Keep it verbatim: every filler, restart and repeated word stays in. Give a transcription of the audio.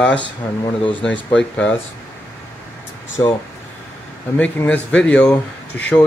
On one of those nice bike paths. So I'm making this video to show